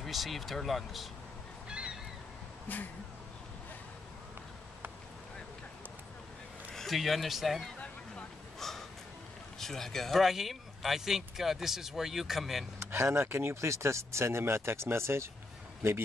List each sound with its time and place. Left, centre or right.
0.0 s speech: centre
1.7 s honk: centre
2.7 s speech: left
6.7 s speech: centre
8.5 s a sound: centre
9.6 s speech: centre
10.2 s speech: centre
12.7 s speech: right